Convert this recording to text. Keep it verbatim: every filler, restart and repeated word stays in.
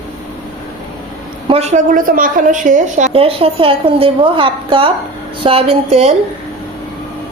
মশলাগুলো তো মাখানো শেষ। এর সাথে এখন দেব half cup soybean তেল।